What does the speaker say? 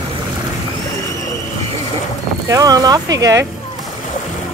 Go on, off you go.